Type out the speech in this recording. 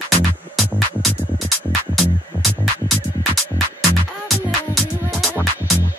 I've been everywhere.